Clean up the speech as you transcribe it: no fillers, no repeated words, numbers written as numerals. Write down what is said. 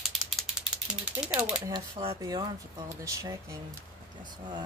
You would think I wouldn't have flabby arms with all this shaking, but guess what?